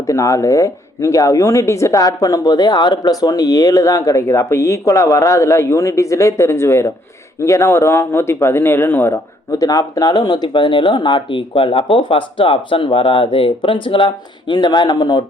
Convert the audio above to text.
4. நீங்கள் unit டிஜிட்டை add பண்ணும்போதே 6 + 1 7 தான் கிடைக்குது. அப்போ ஈக்குவலாக வராதுல, யூனிட் டிஜிட்டே தெரிஞ்சு போயிடும். இங்கே என்ன வரும்? 117ன்னு வரும். 144 117 not equal. அப்போது ஃபஸ்ட்டு ஆப்ஷன் வராது. புரிஞ்சுங்களா? இந்த மாதிரி நம்ம நோட்.